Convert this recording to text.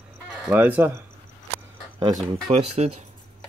Laser, as requested.